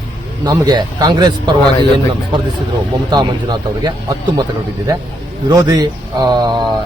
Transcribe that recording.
ನಮಗೆ ಕಾಂಗ್ರೆಸ್ ಪರವಾಗಿ ಏನು ನಮ್ಮ ಸ್ಪರ್ಧಿಸಿದ್ರು ಮಮತಾ ಮಂಜುನಾಥ್ ಅವರಿಗೆ 10 ಮತಗಳು ಬಿದ್ದಿದೆ. ವಿರೋಧಿ.